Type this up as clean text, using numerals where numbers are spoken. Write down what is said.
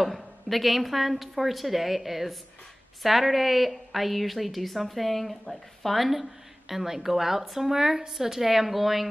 The game plan for today is Saturday, I usually do something like fun and like go out somewhere. So today I'm going